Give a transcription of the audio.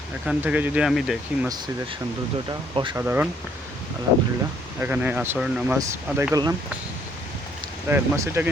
এখান থেকে যদি আমি দেখি মসজিদের সৌন্দর্যটা অসাধারণ, আলহামদুলিল্লাহ। এখানে আসরের নামাজ আদায় করলাম। মসজিদটা।